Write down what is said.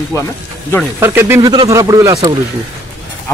ଆମେ ଜଣେଇବୁ। ସାର୍, କେତେ ଦିନ ଭିତରେ ଧରା ପଡ଼ିବ ବୋଲି ଆଶା କରୁଛୁ?